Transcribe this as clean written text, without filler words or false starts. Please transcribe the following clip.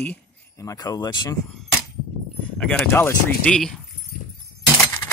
In my collection. I got a Dollar Tree D.